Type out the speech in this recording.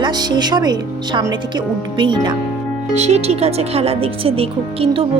শেষ হবে সামনে থেকে উঠবেই না। সে ঠিক আছে, খেলা দেখছে দেখুক, কিন্তু।